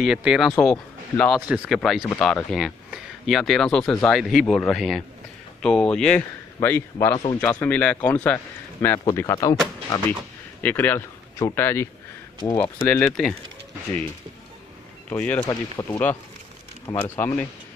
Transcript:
ये 1300 लास्ट इसके प्राइस बता रहे हैं, या 1300 से ज़ायद ही बोल रहे हैं। तो ये भाई 1249 में मिला है। कौन सा है मैं आपको दिखाता हूँ। अभी 1 रियाल छोटा है जी, वो वापस ले लेते हैं जी। तो ये रखा जी फतूरा हमारे सामने।